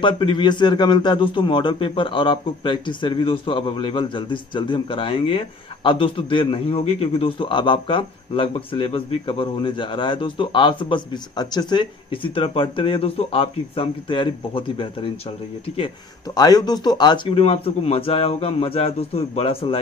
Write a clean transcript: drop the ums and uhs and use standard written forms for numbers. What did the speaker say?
Paper previous year का मिलता है दोस्तों, मॉडल पेपर, और आपको प्रैक्टिस सेट भी दोस्तों अब अवेलेबल जल्दी से जल्दी हम कराएंगे। अब दोस्तों देर नहीं होगी, क्योंकि दोस्तों अब आपका लगभग सिलेबस भी कवर होने जा रहा है। दोस्तों आप सब बस अच्छे से इसी तरह पढ़ते रहिए दोस्तों, आपकी एग्जाम की तैयारी बहुत ही बेहतरीन चल रही है, ठीक है। तो I hope दोस्तों आज की वीडियो में आप सबको मजा आया होगा। मजा आया दोस्तों एक बड़ा सा लाइक।